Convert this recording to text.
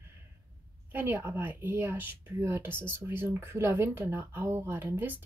Wenn ihr aber eher spürt, das ist so wie so ein kühler Wind in der Aura, dann wisst